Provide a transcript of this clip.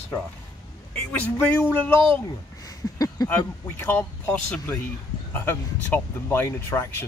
It was me all along. We can't possibly top the main attraction.